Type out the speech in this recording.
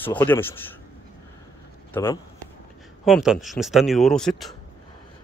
خد يا مشمش. تمام، هو مطنش مستني دوره. Sit.